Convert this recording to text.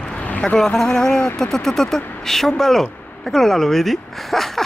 Eccolo là, guarda, guarda, guarda, ciao bello! Eccolo là, lo vedi?